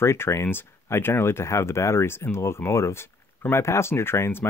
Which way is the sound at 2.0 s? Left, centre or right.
Left.